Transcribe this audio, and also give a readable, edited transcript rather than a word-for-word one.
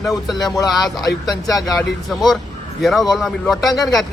न उचलल्यामुळं आज आयुक्तांच्या गाडीसमोर घेराव घालून आम्ही लोटांगण घातले.